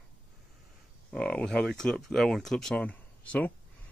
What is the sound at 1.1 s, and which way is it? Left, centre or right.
Speech, centre.